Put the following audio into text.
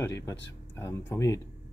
But for me, it